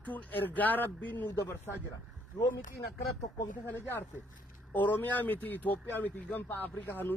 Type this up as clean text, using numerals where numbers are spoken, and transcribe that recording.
Jechuun ergaa Rabbiin nu dabarsaa jira. Yoo mixiin akkana tokkomte kana ijaarte, Oromiyaa miti, Itoophiyaa miti, gaanfa Afrikaa.